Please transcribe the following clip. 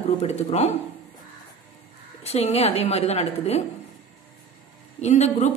Group எடுத்துக்கிறோம். So இங்கே அதே மாதிரி தான் நடக்குது. இந்த குரூப்.